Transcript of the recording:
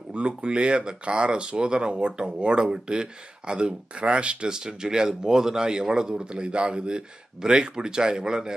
உள்ளுக்குள்ளேயே அந்த காரை சோதனை ஓட்டம் ஓட விட்டு அது கிராஷ் டெஸ்ட்டுன்னு சொல்லி அது மோதுனா எவ்வளோ தூரத்தில் இதாகுது, பிரேக் பிடிச்சா எவ்வளோ நேரம்.